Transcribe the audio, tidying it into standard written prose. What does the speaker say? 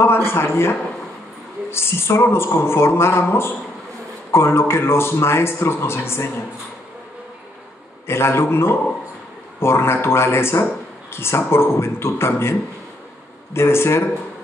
Avanzaría si solo nos conformáramos con lo que los maestros nos enseñan. El alumno, por naturaleza, quizá por juventud también, debe ser